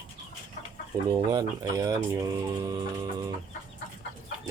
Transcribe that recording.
Kulungan. Ayan yung.